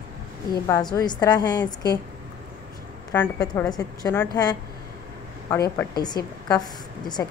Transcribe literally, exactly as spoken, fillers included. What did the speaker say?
ये बाजू इस तरह हैं इसके, फ्रंट पे थोड़े से चुनट हैं और ये पट्टी सी कफ जिसे।